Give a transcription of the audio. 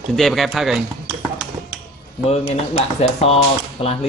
ជំទាវបកែផឹកហើយមើលថ្ងៃហ្នឹងដាក់ស្រែសកន្លះ។